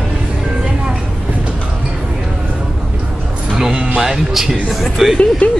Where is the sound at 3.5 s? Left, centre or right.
Centre.